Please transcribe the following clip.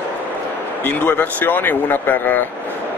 In due versioni, una per